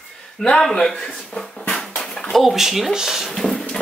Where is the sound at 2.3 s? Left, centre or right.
Centre.